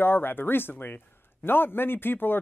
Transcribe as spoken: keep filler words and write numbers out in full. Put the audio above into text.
Rather recently. Not many people are